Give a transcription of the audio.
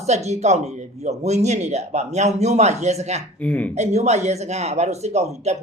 ဆက်ကြီးကောက်နေတယ်ပြီးတော့ငွေညစ်နေတဲ့အဘမြောင်မြို့မရဲစခန်း အဲ့မြို့မရဲစခန်းကအဘတို့စစ်ကောင်စီတပ်